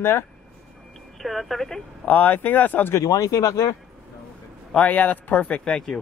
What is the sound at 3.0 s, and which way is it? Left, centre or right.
Speech, left.